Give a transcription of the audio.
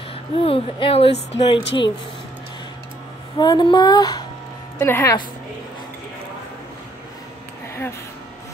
Ooh, Alice 19th. Vanama and a half. A half.